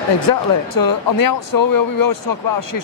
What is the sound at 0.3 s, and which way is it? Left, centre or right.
Speech, left.